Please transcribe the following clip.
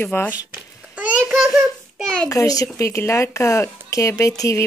Var. Karışık Bilgiler KB TV.